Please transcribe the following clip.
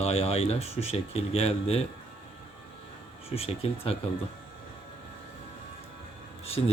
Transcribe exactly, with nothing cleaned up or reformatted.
Ayağıyla şu şekil geldi. Şu şekil takıldı. Şimdi.